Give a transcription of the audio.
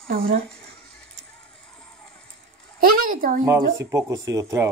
Dobro. E, vidite ovo. Malo si pokosio travu.